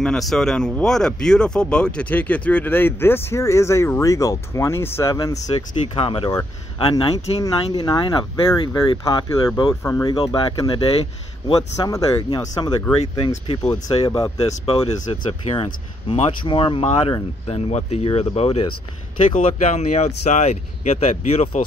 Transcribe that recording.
Minnesota, and what a beautiful boat to take you through today. This here is a Regal 2760 Commodore, a 1999, a very, very popular boat from Regal back in the day. What some of the, some of the great things people would say about this boat is its appearance, much more modern than what the year of the boat is. Take a look down the outside, you get that beautiful